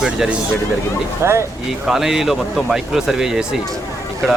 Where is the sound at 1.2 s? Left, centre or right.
Right.